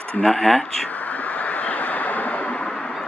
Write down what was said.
To nuthatch.